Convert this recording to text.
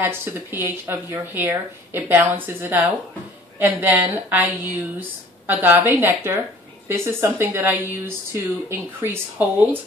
Adds to the pH of your hair. It balances it out. And then I use agave nectar. This is something that I use to increase hold.